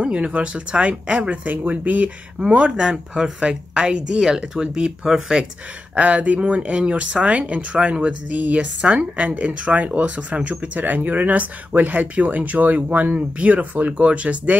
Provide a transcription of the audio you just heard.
Universal time, everything will be more than perfect, ideal. It will be perfect. The moon in your sign, in trine with the sun and in trine also from Jupiter and Uranus, will help you enjoy one beautiful, gorgeous day.